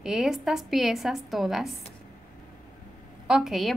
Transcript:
Estas piezas todas. Ok,